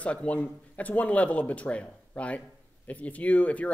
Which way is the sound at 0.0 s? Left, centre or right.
Centre.